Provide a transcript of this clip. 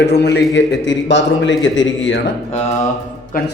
ബാത്റൂമിലേക്ക് എത്തിയിരിക്കുകയാണ്.